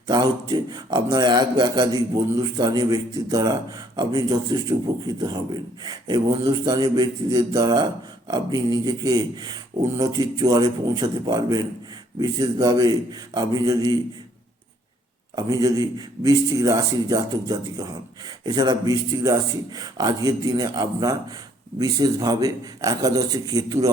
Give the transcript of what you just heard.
তা হচ্ছে আপনার এক বা একাধিক বন্ধুস্থানীয় ব্যক্তির দ্বারা আপনি যথেষ্ট উপকৃত হবেন। এই বন্ধুস্থানীয় ব্যক্তিদের দ্বারা আপনি নিজেকে উন্নতির চোয়ালে পৌঁছাতে পারবেন। বিশেষভাবে আপনি যদি বৃশ্চিক রাশির জাতক জাতিকা হন। এছাড়া বৃশ্চিক রাশি আজকের দিনে আপনার বিশেষভাবে একাদশে কেতুর।